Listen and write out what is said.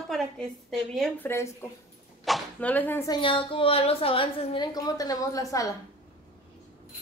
Para que esté bien fresco. No les he enseñado cómo van los avances. Miren cómo tenemos la sala.